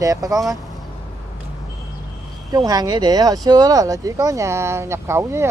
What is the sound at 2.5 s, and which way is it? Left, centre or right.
Speech, centre.